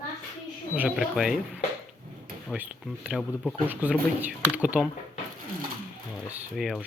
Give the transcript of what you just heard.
Вже приклеїв. Ось тут треба буде боковушку зробити під кутом. Ось я вже.